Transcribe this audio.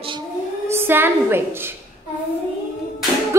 Sandwich.